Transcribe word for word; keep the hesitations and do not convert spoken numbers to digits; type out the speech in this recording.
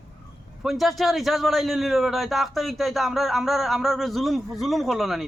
পঞ্চাশ টাকা রিচার্জ বাড়াইলে লিলো বেটা, এটা আখতা বিকতা, এটা আমরা আমরা আমরা উপরে জুলুম জুলুম করলো না নি।